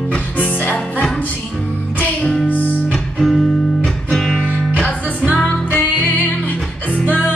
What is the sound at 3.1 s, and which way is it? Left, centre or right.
Music, centre.